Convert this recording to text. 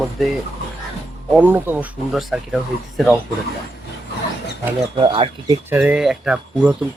মধ্যে অন্যতম সুন্দর সার্কিট হাউস হইতেছে রংপুরেরটা। তাহলে আপনার আর্কিটেকচারে একটা পুরাতন।